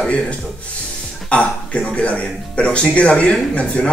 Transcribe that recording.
Bien esto. Ah, que no queda bien. Pero sí queda bien mencionar.